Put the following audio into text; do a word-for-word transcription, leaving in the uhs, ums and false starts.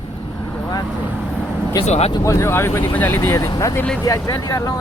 વાત છે. કેસો, સાચું બોલજો, આવી બધી મજા લીધી હતી? નથી લીધી, આજ પહેલી વાર.